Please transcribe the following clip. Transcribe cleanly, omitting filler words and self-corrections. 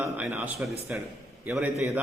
ఆయన ఆశీర్వదిస్తాడు. ఎవరైతే.